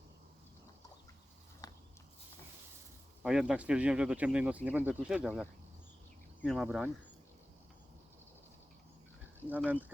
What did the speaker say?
A jednak stwierdziłem, że do ciemnej nocy nie będę tu siedział, jak nie ma brań. I na nętkę.